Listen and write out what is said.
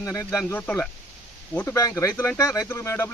అనేది దాన్ని చూడటంలే. Vote bank రైతులంటే రైతులకు మేము డబ్బులు.